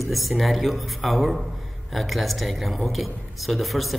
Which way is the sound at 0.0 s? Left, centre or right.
Centre.